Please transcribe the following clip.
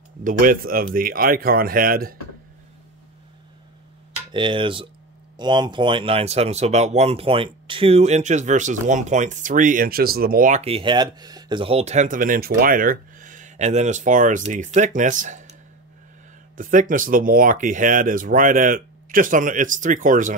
The width of the Icon head is 1.97, so about 1.2 inches versus 1.3 inches. So the Milwaukee head is a whole tenth of an inch wider. And then as far as the thickness of the Milwaukee head is right at just under, it's 3/4 of an